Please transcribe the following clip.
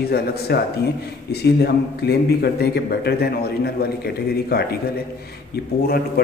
चीज़ें अलग से आती हैं, इसीलिए हम क्लेम भी करते हैं कि better than original वाली कैटेगरी का आर्टिकल है। ये पूरा।